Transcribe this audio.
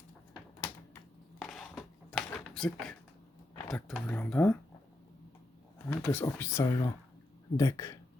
Tak, cyk. Tak to wygląda. No, to jest opis całego deck.